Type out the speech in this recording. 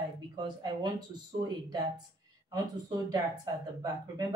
Because I want to sew a dart. I want to sew darts at the back. Remember.